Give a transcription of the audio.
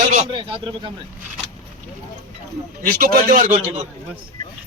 इसको पलटी मार गोल्टी को.